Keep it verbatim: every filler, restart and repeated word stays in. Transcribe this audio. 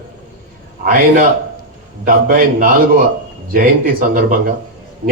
ఆయన డెబ్బై నాలుగవ జయంతి సందర్భంగా.